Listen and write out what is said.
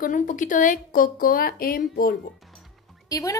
Con un poquito de cocoa en polvo. Y bueno,